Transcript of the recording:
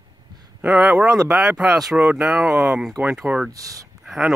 All right, we're on the bypass road now, going towards